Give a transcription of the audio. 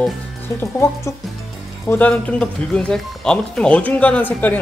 살짝 호박죽보다는 좀 더 붉은색? 아무튼 좀 어중간한 색깔이.